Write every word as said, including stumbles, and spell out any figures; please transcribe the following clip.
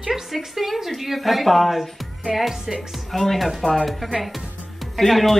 Do you have six things or do you have I have five? five. Okay, I have six. I only have five. Okay. So you can only